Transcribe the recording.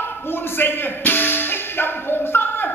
換成啊，慶任狂生啊！